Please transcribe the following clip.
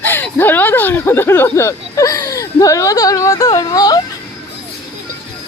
ধরবো ধরবো ধরবো ধরবো ধরবো ধরবো।